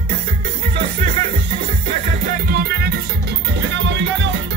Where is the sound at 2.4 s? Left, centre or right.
Right.